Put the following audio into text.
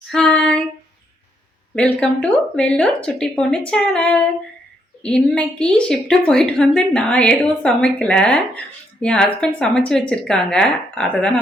Hi, welcome to Vellore சுட்டி பொண்ணு channel. இன்னைக்கு ஷிஃப்ட்டு போயிட்டு வந்து நான் எதுவும் சமைக்கல. என் ஹஸ்பண்ட் சமைச்சு வச்சுருக்காங்க. அதை தான் நான்.